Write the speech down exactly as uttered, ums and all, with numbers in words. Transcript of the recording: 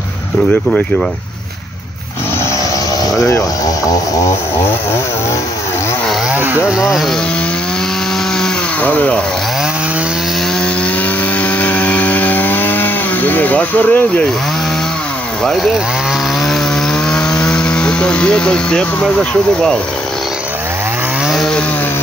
Vamos ver como é que vai. Olha aí, ó. Essa aqui é nova aí, ó. Olha aí, ó. E o negócio rende aí. Vai de... Botãozinho, dois tempos, mas é show de bola. Olha aí, pessoal.